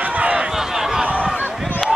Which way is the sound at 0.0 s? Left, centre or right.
Right.